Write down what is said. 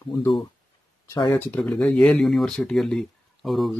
ಒಂದು ಛಾಯಾಚಿತ್ರಗಳಿದೆ. ಯೇಲ್ ಯೂನಿವರ್ಸಿಟಿಯಲ್ಲಿ ಅವರು.